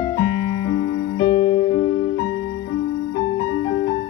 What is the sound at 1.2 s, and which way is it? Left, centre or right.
Music, left.